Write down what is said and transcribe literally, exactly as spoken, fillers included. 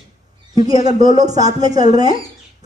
क्योंकि अगर दो लोग साथ में चल रहे हैं।